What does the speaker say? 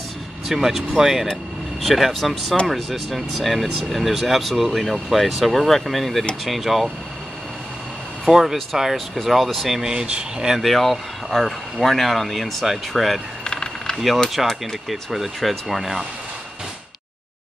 Too much play in it. Should have some resistance, and there's absolutely no play. So we're recommending that he change all four of his tires because they're all the same age and they all are worn out on the inside tread. The yellow chalk indicates where the tread's worn out.